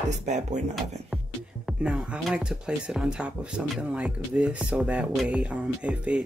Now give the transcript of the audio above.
This bad boy in the oven. Now, I like to place it on top of something like this so that way if it